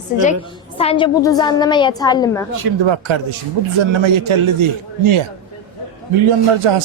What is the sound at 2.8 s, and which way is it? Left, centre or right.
A man's voice, right.